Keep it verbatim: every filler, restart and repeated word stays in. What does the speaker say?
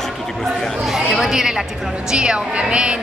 Tutti questi anni? Devo dire la tecnologia, ovviamente.